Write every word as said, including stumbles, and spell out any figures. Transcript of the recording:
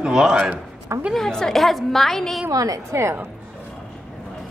Line. I'm gonna have some, it has my name on it too.